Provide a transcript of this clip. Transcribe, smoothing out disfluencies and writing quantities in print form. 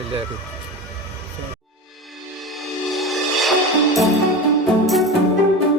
Lekut.